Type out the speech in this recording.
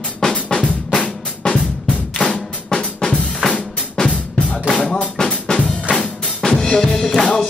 ありがとうございます。